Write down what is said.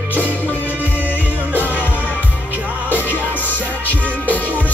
Deep within a carcass searching for.